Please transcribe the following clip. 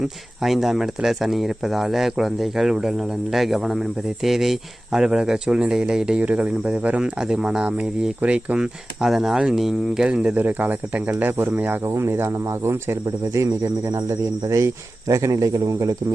ஐந்தாம் இடத்துல சனி இருப்பதால் குழந்தைகள் உடல் நலனில் கவனம் என்பது தேவை. அலுவலக சூழ்நிலையில் இடையூறுகள் என்பது வரும். அது மன அமைதியை குறைக்கும். அதனால் நீங்கள் இந்த ஒரு காலகட்டங்களில் பொறுமையாகவும் நிதானமாகவும் செயல்படுவது மிக மிக நல்லது என்பதை கிரகநிலைகள் உங்களுக்கு.